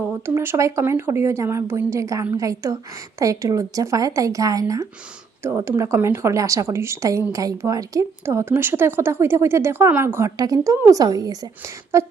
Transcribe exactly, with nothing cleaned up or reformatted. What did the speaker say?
তো তোমরা সবাই কমেন্ট করিও যে আমার বোন যে গান গাইতো, তাই একটু লজ্জা পায়, তাই গায় না। তো তোমরা কমেন্ট করলে আশা করি তাই গাইবো আর কি। তো তোমার সাথে কথা কইতে কইতে দেখো আমার ঘরটা কিন্তু মোছা হয়ে গেছে। তো।